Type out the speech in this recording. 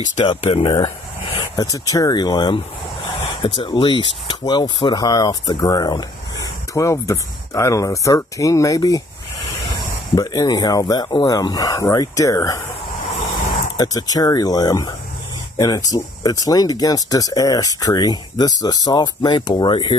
Up in there. That's a cherry limb. It's at least 12 foot high off the ground. 12 to, I don't know, 13 maybe? But anyhow, that limb right there, that's a cherry limb. And it's leaned against this ash tree. This is a soft maple right here.